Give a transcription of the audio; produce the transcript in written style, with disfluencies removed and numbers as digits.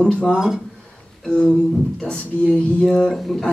War, dass wir hier mit